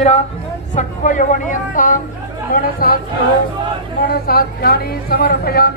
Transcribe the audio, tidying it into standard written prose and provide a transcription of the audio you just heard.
सत्वयवनियन्ता मनसाध्यो मनसाध्यानि समर्पयामि.